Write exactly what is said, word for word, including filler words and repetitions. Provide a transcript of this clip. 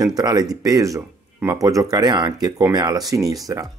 Centrale di peso, ma può giocare anche come ala sinistra.